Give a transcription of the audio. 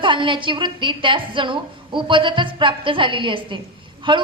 घालण्याची वृत्ती त्यास जणू उपजतच प्राप्त झालेली असते. हळू.